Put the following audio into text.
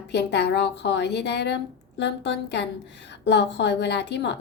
เพียงแต่รอคอยที่ได้เริ่มต้นกัน รอคอยเวลาที่เหมาะ